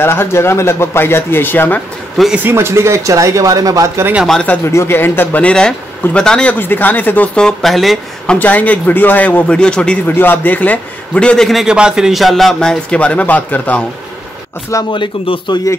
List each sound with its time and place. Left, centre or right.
0.0 s speech: left
2.2 s speech: centre
2.5 s speech: right
4.6 s speech: left
5.4 s speech: centre
6.6 s speech: left
7.3 s speech: centre
8.3 s speech: centre
10.0 s speech: left
11.4 s a man's voice: centre; by 13.8 s left
14.9 s speech: left